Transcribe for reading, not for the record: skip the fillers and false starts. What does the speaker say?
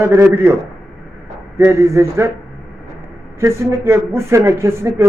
Verebiliyor. Değerli izleyiciler. Kesinlikle bu sene kesinlikle.